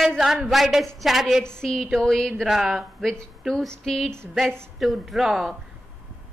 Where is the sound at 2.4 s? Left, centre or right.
Centre.